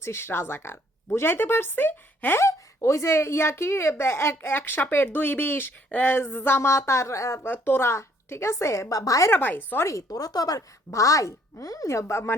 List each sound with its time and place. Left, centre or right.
0.0 s speech: left
2.4 s speech: left
7.4 s speech: left
9.3 s speech: left
9.8 s speech: left